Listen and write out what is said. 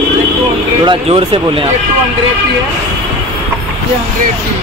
थोड़ा जोर से बोलें आप। ये 200 की है, ये 100 की।